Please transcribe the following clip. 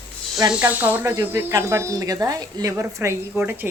వెనకాల కవర్లో కనబడుతుంది కదా, లివర్ ఫ్రై కూడా.